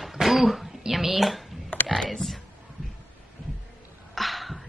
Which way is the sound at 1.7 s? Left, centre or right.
Left.